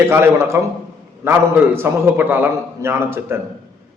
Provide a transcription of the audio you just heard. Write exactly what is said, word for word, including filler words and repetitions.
காலை வணக்கம். நான் உங்கள் சமூக பற்றாளன் ஞானச்சித்தன்.